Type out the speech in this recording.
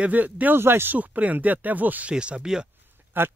Deus vai surpreender até você, sabia?